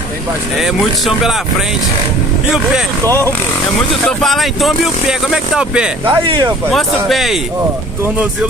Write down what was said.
É muito chão pela frente. E o pé? Tombo. É muito tombo. Falar em tombo e o pé, como é que tá o pé? Tá aí, rapaz. Mostra o pé aí. Ó, tornozelo.